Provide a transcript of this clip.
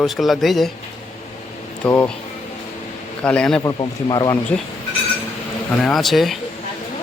24 કલાક થઈ જાય તો કાલે એને પણ પંપથી મારવાનું છે. અને આ છે.